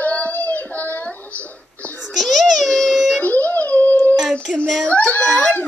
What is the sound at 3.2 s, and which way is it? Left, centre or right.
Dog, left.